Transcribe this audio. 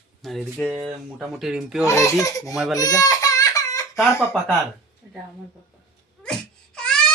আর এদিকে মোটামুটি রিম্পিও রেডি ঘুমাইবার লিগা। কার পাপা কার? এটা আমার বাবা।